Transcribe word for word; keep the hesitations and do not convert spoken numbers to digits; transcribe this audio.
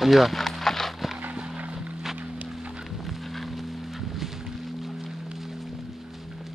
On y va.